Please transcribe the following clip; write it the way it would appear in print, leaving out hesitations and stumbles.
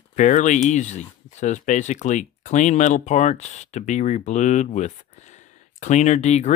Fairly easy. It says basically clean metal parts to be reblued with cleaner